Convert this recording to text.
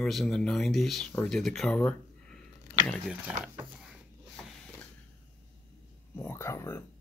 It was in the 90s, or he did the cover. I gotta get that. More cover.